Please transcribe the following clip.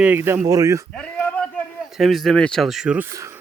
Giden boruyu temizlemeye çalışıyoruz.